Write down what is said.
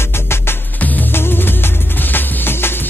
(no speech)